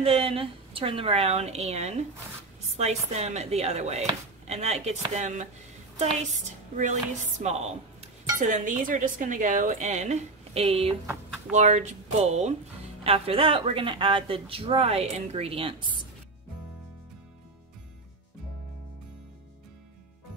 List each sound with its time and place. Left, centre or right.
0.0 s speech: centre
7.3 s dishes: centre
13.0 s speech: centre